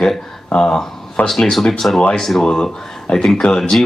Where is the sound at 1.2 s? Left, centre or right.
Left.